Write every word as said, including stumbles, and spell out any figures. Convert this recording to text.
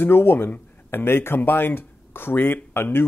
Into a woman, and they combined create a new